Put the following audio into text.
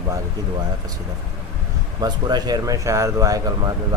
बाद की दुआएं कसीदा। मज़कूरा शेर में शायर दुआए कलमात में।